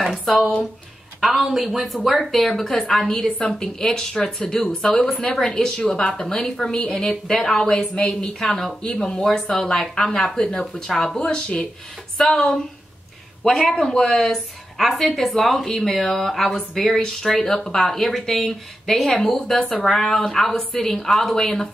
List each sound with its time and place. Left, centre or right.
0.0 s speech: centre
11.1 s speech: centre
13.4 s speech: centre